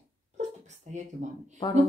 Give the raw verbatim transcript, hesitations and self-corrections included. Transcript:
Просто постоять в ванной. Пару. Ну,